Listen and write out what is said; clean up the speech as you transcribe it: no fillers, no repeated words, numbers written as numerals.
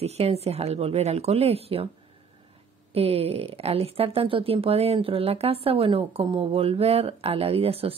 Exigencias al volver al colegio. Al estar tanto tiempo adentro en la casa, bueno, como volver a la vida social.